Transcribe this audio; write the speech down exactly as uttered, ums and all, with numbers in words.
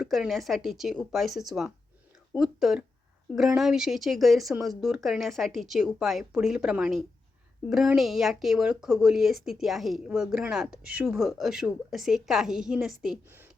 करण्यासाठीचे उपाय सुचवा. उत्तर, ग्रहणाविषयीचे गैरसमज दूर करण्यासाठीचे उपाय पुढीलप्रमाणे. ग्रहणे या केवळ खगोलीय स्थिती आहे व ग्रहणात शुभ अशुभ असे काहीही नसते.